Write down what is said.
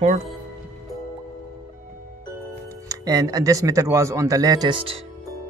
And this method was on the latest.